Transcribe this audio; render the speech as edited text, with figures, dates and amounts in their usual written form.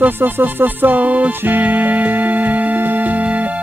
ささささ三子。